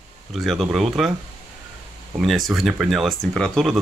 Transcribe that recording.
Друзья, доброе утро. У меня сегодня поднялась температура до